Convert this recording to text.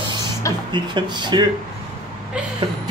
You can shoot.